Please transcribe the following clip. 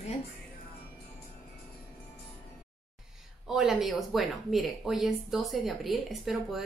Hola amigos, bueno, miren, hoy es 12 de abril, espero poder